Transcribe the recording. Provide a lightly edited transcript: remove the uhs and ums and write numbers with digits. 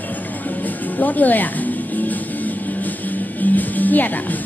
ลดเลยอ่ะ เครียดอ่ะ